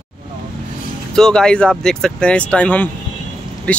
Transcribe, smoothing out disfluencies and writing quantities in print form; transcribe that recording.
तो गाइस आप देख सकते हैं इस टाइम हम।